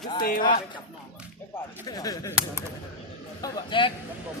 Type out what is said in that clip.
4วะ 7